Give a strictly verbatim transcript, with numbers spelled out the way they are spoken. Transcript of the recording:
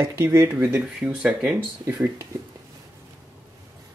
Activate within few seconds. If it